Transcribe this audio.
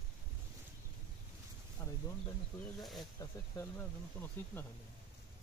আর এই দোনটা নিয়ে কয়ে যায় একটা সেট ফেলবে, যেন কোনো সিট না ফেলে।